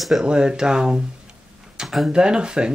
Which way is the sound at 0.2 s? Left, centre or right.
Right.